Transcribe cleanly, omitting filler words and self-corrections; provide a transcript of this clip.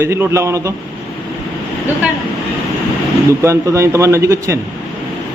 કઈથી લોટ લાવવાનો હતો? દુકાન. દુકાન તો અહીં તમારી નજીક જ છે ને?